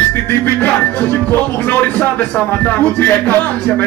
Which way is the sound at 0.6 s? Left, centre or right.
Left.